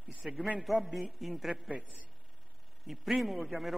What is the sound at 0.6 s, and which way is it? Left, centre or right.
Speech, centre.